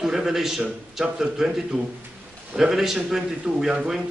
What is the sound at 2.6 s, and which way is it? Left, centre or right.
A man's voice, centre.